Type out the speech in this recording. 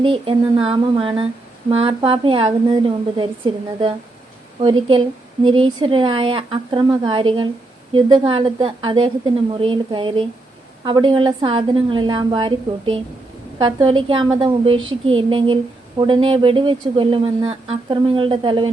എന്ന നാമമാണ് മാർപ്പാപ്പയാകുന്നതിന് മുമ്പ് ധരിച്ചിരുന്നത്. ഒരിക്കൽ നിരീശ്വരരായ അക്രമകാരികൾ യുദ്ധകാലത്ത് അദ്ദേഹത്തിന്റെ മുറിയിൽ കയറി അവിടെയുള്ള സാധനങ്ങളെല്ലാം വാരിക്കൂട്ടി. കത്തോലിക്കാ മതം ഉപേക്ഷിക്കുകയില്ലെങ്കിൽ ഉടനെ വെടിവെച്ചു കൊല്ലുമെന്ന് അക്രമികളുടെ തലവൻ.